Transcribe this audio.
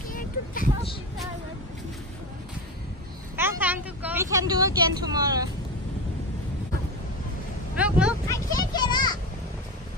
Best time to go. We can do again tomorrow. Look, look. I can't get up.